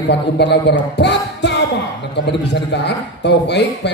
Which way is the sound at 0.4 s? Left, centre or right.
Left.